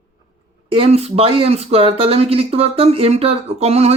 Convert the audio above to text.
M by M square, তাহলে আমি কি লিখতে পারতাম? এমটা কমন হয়ে।